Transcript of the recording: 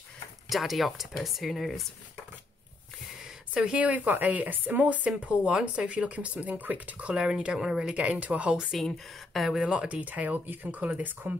Daddy octopus, who knows. So here we've got a more simple one. So if you're looking for something quick to colour and you don't want to really get into a whole scene with a lot of detail, you can colour this.